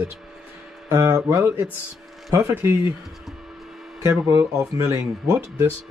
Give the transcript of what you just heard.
Well, it's perfectly capable of milling wood. This